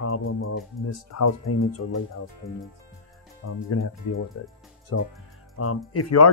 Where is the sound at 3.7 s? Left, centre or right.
Left.